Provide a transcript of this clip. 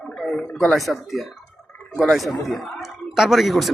গলায় চাপ দিয়া, গলায় চাপ দিয়া। তারপরে কি করছেন?